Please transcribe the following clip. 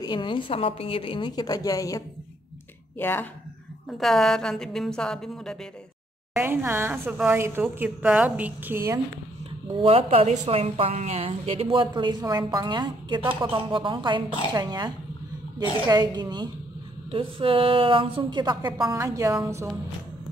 Ini sama pinggir ini kita jahit ya. Bentar, nanti bim salabim udah beres. Oke, nah setelah itu kita bikin buat tali selempangnya. Jadi buat tali selempangnya kita potong-potong kain percanya. Jadi kayak gini. Terus langsung kita kepang aja langsung.